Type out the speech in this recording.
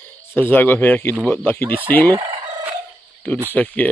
Essas águas vêm aqui daqui de cima. Tudo isso aqui.